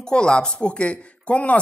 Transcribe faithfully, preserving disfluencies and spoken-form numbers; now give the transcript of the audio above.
Colapso, porque como nós